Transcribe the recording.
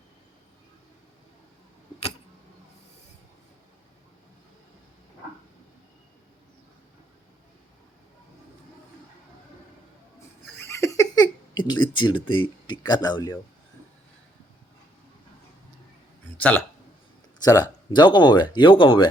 लय चिडतंय टिक्का लावल्यावर. चला चला, जाऊ का बाब्या, येऊ का बाब्या?